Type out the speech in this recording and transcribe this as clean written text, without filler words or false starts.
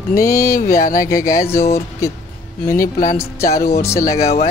इतनी भयानक है गाइस। और मिनी प्लांट्स चारों ओर से लगा हुआ है।